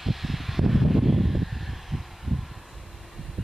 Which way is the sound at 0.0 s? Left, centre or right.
Centre.